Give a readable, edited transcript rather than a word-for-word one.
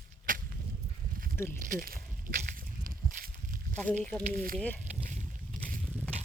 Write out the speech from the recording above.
ตึนตึน ฝั่งนี้ก็มีเด้.